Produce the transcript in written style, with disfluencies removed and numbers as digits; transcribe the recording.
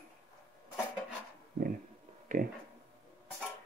Miren, ok.